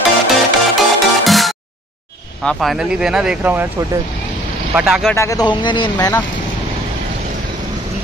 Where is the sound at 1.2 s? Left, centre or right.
Centre.